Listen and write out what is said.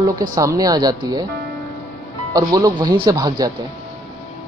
लोग के सामने आ जाती है और वो लोग वहीं से भाग जाते हैं।